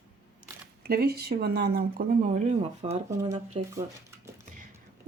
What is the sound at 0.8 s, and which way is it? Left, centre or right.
Speech, right.